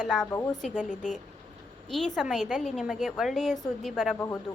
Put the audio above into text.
ಲಾಭವೂ ಸಿಗಲಿದೆ. ಈ ಸಮಯದಲ್ಲಿ ನಿಮಗೆ ಒಳ್ಳೆಯ ಸುದ್ದಿ ಬರಬಹುದು.